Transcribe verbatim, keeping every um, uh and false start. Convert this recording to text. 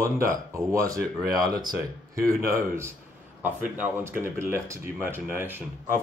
Wonder, or was it reality? Who knows? I think that one's gonna be left to the imagination. I've